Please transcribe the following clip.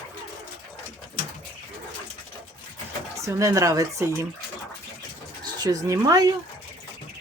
Все, не нравиться їм, що знімаю.